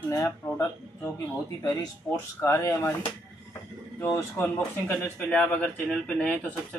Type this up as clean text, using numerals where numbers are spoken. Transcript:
नया प्रोडक्ट जो कि बहुत ही प्यारी स्पोर्ट्स कार है हमारी। तो इसको अनबॉक्सिंग करने से पहले आप अगर चैनल पे नए हैं तो सबसे